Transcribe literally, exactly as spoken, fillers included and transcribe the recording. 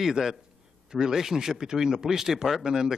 That the relationship between the police department and the